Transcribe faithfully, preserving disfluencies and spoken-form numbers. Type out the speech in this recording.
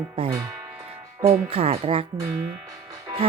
ไป ปมขาดรักนี้